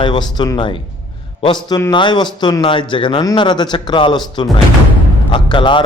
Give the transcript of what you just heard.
వస్తున్నాయి వస్తున్నాయి వస్తున్నాయి జగనన్న రథ చక్రాలు వస్తున్నాయి. అక్కలారా.